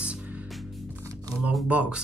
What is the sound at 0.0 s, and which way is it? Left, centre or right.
Music, right.